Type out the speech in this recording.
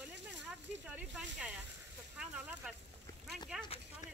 Lê min hev vî darî benge ye. Subhanallah bes benge bi şanê.